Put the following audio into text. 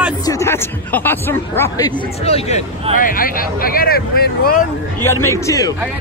Dude, that's an awesome prize. It's really good. All right, I got to win one. You got to make two.